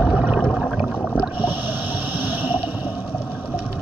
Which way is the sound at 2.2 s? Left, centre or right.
Right.